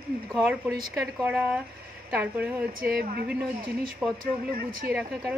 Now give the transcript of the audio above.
ঘর পরিষ্কার করা, তারপরে হচ্ছে বিভিন্ন জিনিসপত্রগুলো গুছিয়ে রাখা, কারণ।